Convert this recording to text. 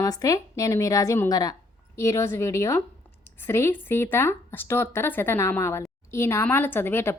నమస్తే, నేను మీ రాజీ ముంగర. ఈరోజు వీడియో శ్రీ సీత అష్టోత్తర శతనామావళి. ఈ నామాలు చదివేటప్పుడు.